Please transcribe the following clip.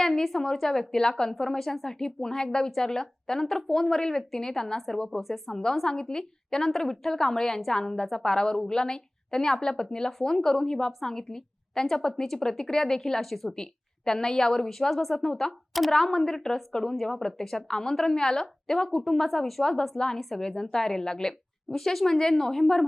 यांनी समोरच्या व्यक्तीला कन्फर्मेशनसाठी पुन्हा एकदा विचारलं. त्यानंतर फोनवरील व्यक्तीने त्यांना सर्व प्रोसेस समजावून सांगितली. त्यानंतर विठ्ठल कांबळे यांच्या आनंदाचा पारावार उरला नाही. त्यांनी आपल्या पत्नीला फोन करून ही बाब सांगितली. त्यांच्या पत्नीची प्रतिक्रिया देखील अशीच होती. त्यांनाही यावर विश्वास बसत नव्हता. पण राम मंदिर ट्रस्ट कडून जेव्हा प्रत्यक्षात आमंत्रण मिळालं तेव्हा कुटुंबाचा विश्वास बसला आणि सगळेजण तयारीला लागले. विशेष म्हणजे नोव्हेंबर.